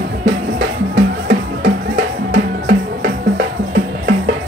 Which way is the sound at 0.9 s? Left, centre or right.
Right.